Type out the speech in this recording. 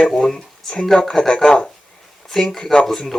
On 생각하다가 think가 무슨